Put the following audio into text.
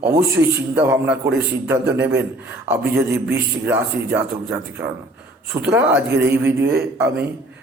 অবশ্যই চিন্তা ভাবনা করে সিদ্ধান্ত নেবেন আপনি যদি বৃশ্চিক রাশির জাতক জাতিকা হন। সুতরাং আজকের এই ভিডিওয়ে আমি